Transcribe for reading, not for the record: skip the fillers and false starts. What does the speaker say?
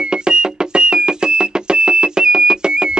(no speech)